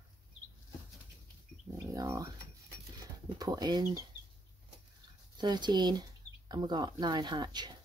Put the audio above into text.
There we are. We put in 13 and we got 9 hatch.